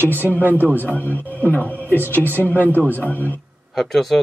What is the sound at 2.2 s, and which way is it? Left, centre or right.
Speech, right.